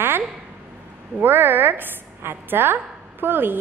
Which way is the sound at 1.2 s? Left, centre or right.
Right.